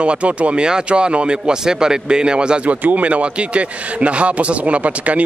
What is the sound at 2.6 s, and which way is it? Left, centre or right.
Speech, right.